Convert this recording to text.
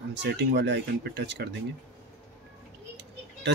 हम सेटिंग वाले आइकन पर टच कर देंगे। टच।